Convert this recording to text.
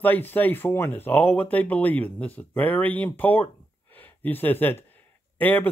They say for, and it's all what they believe in. This is very important. He says that everything.